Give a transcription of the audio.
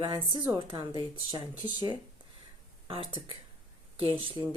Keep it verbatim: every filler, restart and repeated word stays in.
Güvensiz ortamda yetişen kişi artık gençliğinde.